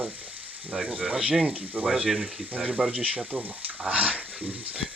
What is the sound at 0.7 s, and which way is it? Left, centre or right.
Speech, centre.